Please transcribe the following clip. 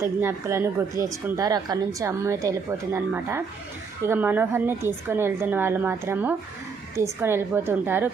జ్ఞాపకాలను గుర్తు తెచ్చుకుంటారు. అక్కడ నుంచి అమ్మ అయితే వెళ్ళిపోతుంది అనమాట. ఇక మనోహర్ని తీసుకొని వెళ్తున్న వాళ్ళు మాత్రము తీసుకొని వెళ్ళిపోతుంటారు.